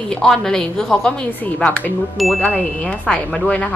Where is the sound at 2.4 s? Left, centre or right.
Centre.